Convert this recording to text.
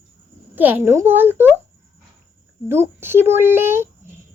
কেন বলতো? দুঃখী বললে,